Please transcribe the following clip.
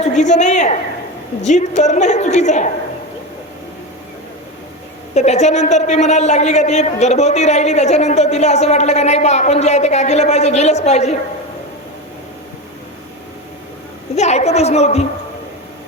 चुकीचं नाही आहे, जिद करणं हे चुकीचं आहे. तर त्याच्यानंतर ते म्हणायला लागली का ती गर्भवती राहिली. त्याच्यानंतर तिला असं वाटलं का नाही बा, आपण जे आहे ते काय केलं पाहिजे, गेलंच पाहिजे. तर ते ऐकतच नव्हती.